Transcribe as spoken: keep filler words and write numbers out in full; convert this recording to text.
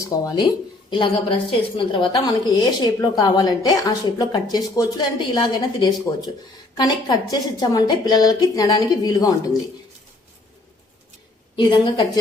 చేసుకోవాలి. ఇలాగ ప్రెస్ చేసుకున్న తర్వాత మనకి ఏ షేప్లో కావాలంటే ఆ షేప్లో కట్ చేసుకోవచ్చు, లేదంటే ఇలాగైనా తినేసుకోవచ్చు. కానీ కట్ చేసి ఇచ్చామంటే పిల్లలకి తినడానికి వీలుగా ఉంటుంది. ఈ విధంగా కట్.